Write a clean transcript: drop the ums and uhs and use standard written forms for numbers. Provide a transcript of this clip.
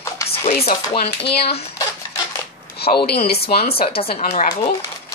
Squeeze off one ear, holding this one so it doesn't unravel.